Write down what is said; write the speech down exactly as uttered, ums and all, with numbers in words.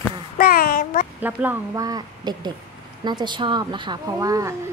รับรองว่าเด็กๆน่าจะชอบนะคะ เพราะว่า